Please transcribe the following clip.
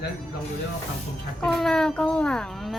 แล้วลองดูด้วยว่าความคมชัด กล้องหน้ากล้องหลัง